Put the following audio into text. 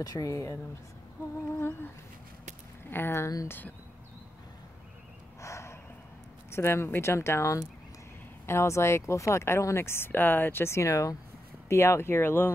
The tree, and I'm just like, ah. And so then we jumped down, and I was like, well, fuck, I don't want to just, you know, be out here alone.